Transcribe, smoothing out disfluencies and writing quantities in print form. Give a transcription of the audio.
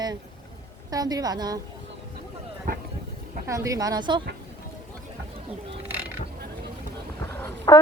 사람들이 많아. 사람들이 많아서.